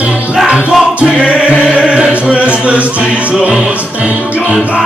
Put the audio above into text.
Platform tickets, restless Jesus. Goodbye.